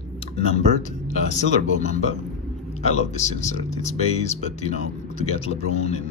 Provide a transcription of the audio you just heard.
Numbered Silver Ball Mamba. I love this insert. It's base, but you know, to get LeBron in